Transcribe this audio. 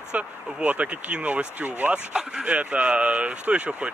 Вот, а какие новости у вас? Это, что еще хочешь?